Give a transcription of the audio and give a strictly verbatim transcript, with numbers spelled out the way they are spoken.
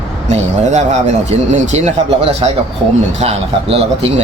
นี่มันก็จะพาเป็นสองชิ้นหนึ่งชิ้นนะครับ เราก็จะใช้กับโคมหนึ่งข้างนะครับ แล้วเราก็ทิ้งเลย